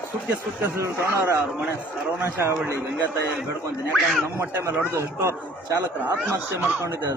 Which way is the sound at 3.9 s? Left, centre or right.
Centre.